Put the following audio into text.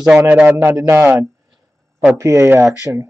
On that out of 99. RPA action.